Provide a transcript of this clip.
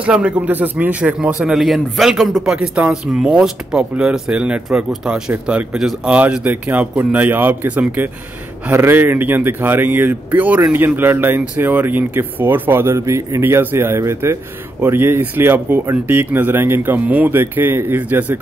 अस्सलाम, this is me Sheikh Mohsin Ali and welcome to Pakistan's most popular sale network Ustad Sheikh Tariq Pigeons। आज देखें आपको नायाब किस्म के हरे इंडियन दिखा रहे हैं। ये pure Indian blood line से और इनके फोर फादर भी इंडिया से आए हुए थे और ये इसलिए आपको अंटीक नजर आएंगे। इनका मुंह देखें, इस जैसे।